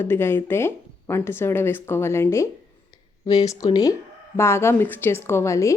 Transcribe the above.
కొద్దిగా అయితే వంట సోడా వేసుకోవాలండి. వేసుకుని బాగా మిక్స్ చేసుకోవాలి.